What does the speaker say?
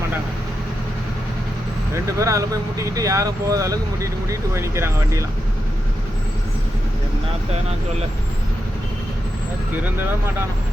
மாட்டாங்க. ரெண்டு பேரும் அதில் போய் முட்டிக்கிட்டு யாரும் போகாத அளவுக்கு முட்டிட்டு முட்டிக்கிட்டு போய் நிற்கிறாங்க வண்டியெல்லாம். என்னத்த நான் சொல்ல, திருந்தவே மாட்டானோ.